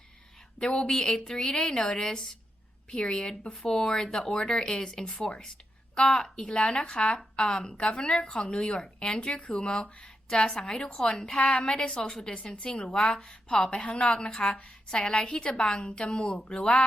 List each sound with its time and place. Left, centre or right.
0.6 s a woman's voice: centre
11.6 s a woman's voice: left
11.9 s a woman's voice: centre
14.8 s a woman's voice: left